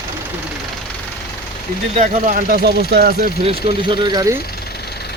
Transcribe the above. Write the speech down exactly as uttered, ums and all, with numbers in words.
ইঞ্জিনটা এখনো আনটাচ অবস্থায় আছে, ফ্রেশ কন্ডিশনের গাড়ি।